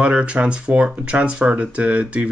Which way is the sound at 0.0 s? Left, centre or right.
Centre.